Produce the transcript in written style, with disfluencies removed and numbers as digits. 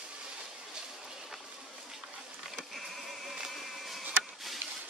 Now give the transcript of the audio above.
(no speech)